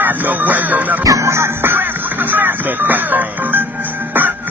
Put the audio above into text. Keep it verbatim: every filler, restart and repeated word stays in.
No way you'll never. I missed that thing.